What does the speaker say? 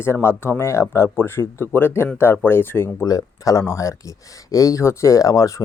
মাধ্যমে আপনার পরিশোধিত করে দেন, তারপরে এই সুইমিং পুলে ফেলানো হয় আর কি। এই হচ্ছে আমার।